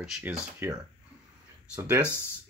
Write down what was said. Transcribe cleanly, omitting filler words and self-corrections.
which is here. So this